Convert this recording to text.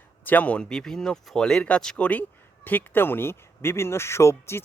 যেমন বিভিন্ন ফলের গাছ করি, ঠিক তেমনি বিভিন্ন সবজি।